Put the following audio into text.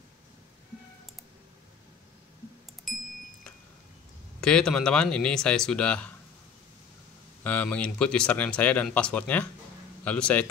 Oke teman-teman, ini saya sudah menginput username saya dan passwordnya. Lalu saya